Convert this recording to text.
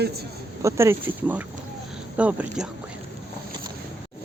По 30 морква. Добре, дякую.